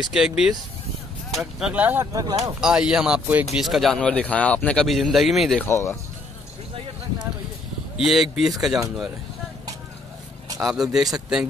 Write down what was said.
इसके 1.20। ट्रक लाया, ट्रक लाया। आइए हम आपको 1.20 का जानवर दिखाएं, आपने कभी ज़िंदगी में ही देखा होगा। ये 1.20 का जानवर है, आप लोग देख सकते हैं।